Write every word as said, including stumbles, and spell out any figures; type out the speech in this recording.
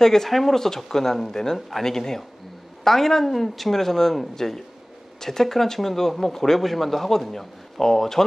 주택의 삶으로서 접근하는 데는 아니긴 해요. 땅이란 측면에서는 이제 재테크란 측면도 한번 고려해 보실 만도 하거든요. 어, 저는.